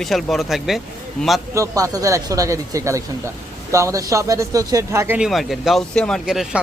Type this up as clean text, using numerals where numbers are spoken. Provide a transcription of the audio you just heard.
বিশাল বড় থাকবে, মাত্র 5100 টাকায় দিচ্ছে এই কালেকশনটা। তো আমাদের শপ অ্যাড্রেসটা হচ্ছে ঢাকা নিউ মার্কেট, গাউসিয়া মার্কেটের।